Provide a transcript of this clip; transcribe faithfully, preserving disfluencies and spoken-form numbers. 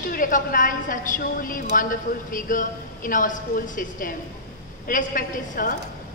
To recognize a truly wonderful figure in our school system. Respected sir,